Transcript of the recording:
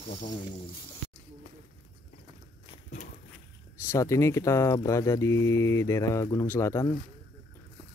Saat ini kita berada di daerah Gunung Selatan.